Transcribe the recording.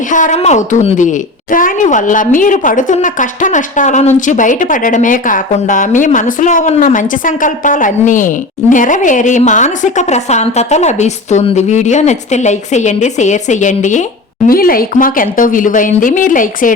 పరిహారం అవుతుంది. దాని వల్ల మీరు పడుతున్న కష్ట నష్టాల నుంచి బయటపడడమే కాకుండా మీ మనసులో ఉన్న మంచి సంకల్పాలన్నీ నెరవేరి మానసిక ప్రశాంతత లభిస్తుంది. వీడియో నచ్చితే లైక్ చేయండి, షేర్ చేయండి. మీ లైక్ మాకు ఎంతో విలువైంది. మీరు లైక్ చేయడం.